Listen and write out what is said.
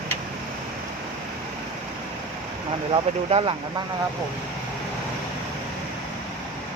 มาเดี๋ยวเราไปดูด้านหลังกันบ้างนะครับผม